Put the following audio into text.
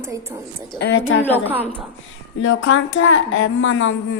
Tanıtacağız. Bugün Evet arkadaşlar. Lokanta. Lokanta manav.